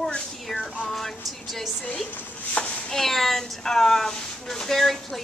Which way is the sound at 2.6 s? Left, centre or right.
Centre.